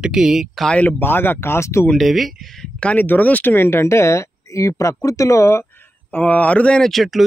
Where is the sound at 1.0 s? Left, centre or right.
Left.